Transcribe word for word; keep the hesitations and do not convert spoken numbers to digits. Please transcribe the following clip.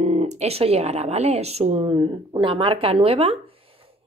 Eso llegará, ¿vale? Es un, una marca nueva.